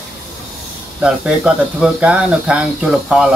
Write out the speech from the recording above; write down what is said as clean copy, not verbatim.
ដល់ពេលគាត់ទៅធ្វើការនៅខាងជលផល។